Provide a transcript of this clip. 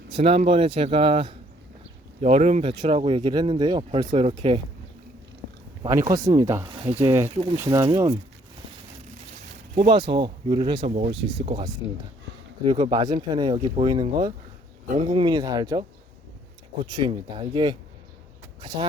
지난번에 제가 여름 배추라고 얘기를 했는데요. 벌써 이렇게 많이 컸습니다. 이제 조금 지나면 뽑아서 요리를 해서 먹을 수 있을 것 같습니다. 그리고 그 맞은편에 여기 보이는 건 온 국민이 다 알죠? 고추입니다. 이게 가장